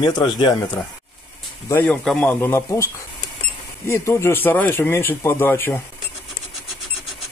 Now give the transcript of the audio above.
с диаметра. Даем команду на пуск. И тут же стараюсь уменьшить подачу.